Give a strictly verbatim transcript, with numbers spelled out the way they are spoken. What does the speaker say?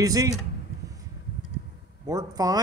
Easy. Worked fine.